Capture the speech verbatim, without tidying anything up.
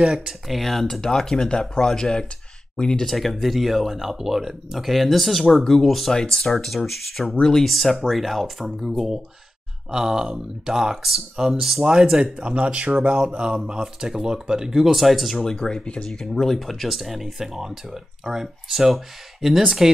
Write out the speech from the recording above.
And to document that project, we need to take a video and upload it. Okay, and this is where Google Sites starts to, to really separate out from Google um, Docs. Um, slides, I, I'm not sure about. Um, I'll have to take a look, but Google Sites is really great because you can really put just anything onto it. All right, so in this case,